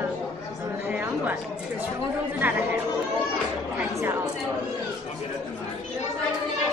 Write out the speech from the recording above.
海洋馆是全欧洲最大的海洋馆，看一下啊。